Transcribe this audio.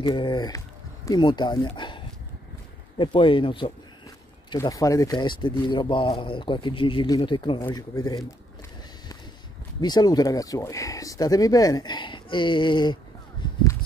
In montagna. E poi non so, c'è da fare dei test di roba, qualche gingillino tecnologico, vedremo. Vi saluto ragazzuoli, statemi bene e